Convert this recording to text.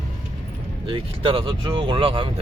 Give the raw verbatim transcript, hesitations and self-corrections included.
이 길 따라서 쭉 올라가면.